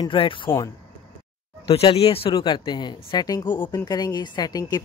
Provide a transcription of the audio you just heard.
Android phone. तो चलिए शुरू करते हैं। सेटिंग को ओपन करेंगे। सेटिंग के